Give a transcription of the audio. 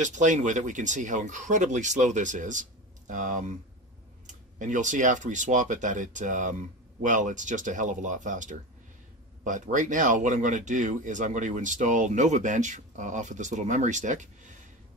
Just playing with it, we can see how incredibly slow this is. And you'll see after we swap it that it, well, it's just a hell of a lot faster. But right now, what I'm going to do is I'm going to install NovaBench off of this little memory stick.